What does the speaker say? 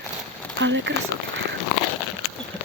Але красота.